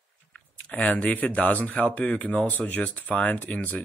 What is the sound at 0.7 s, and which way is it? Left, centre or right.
Speech, left.